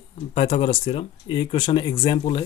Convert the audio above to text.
Pythagoras theorem. ये question example है।